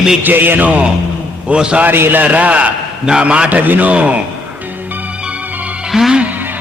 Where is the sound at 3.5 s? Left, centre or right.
Right.